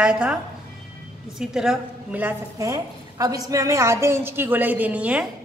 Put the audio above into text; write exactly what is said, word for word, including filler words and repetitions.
था, इसी तरह मिला सकते हैं। अब इसमें हमें आधे इंच की गोलाई देनी है।